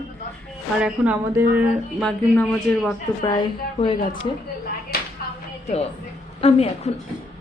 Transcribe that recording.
আর এখন আমাদের মাগরিব নামাজের ওয়াক্ত প্রায় হয়ে গেছে, তো আমি এখন।